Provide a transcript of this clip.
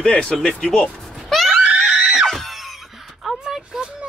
This and lift you up. Oh my goodness.